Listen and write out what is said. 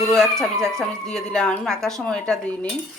গুঁড়ো 1 চামচ 1 চামচ দিয়ে দিলাম। আমি মাখার সময় এটা দিইনি।